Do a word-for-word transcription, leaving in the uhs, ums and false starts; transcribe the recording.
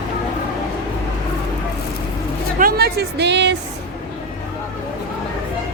How much is this?